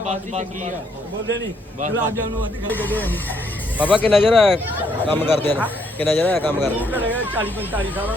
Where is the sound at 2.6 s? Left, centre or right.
Centre.